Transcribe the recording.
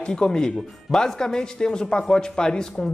Aqui comigo. Basicamente temos o pacote Paris com